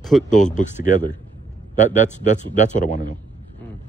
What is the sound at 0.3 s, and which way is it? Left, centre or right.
A man's voice, left.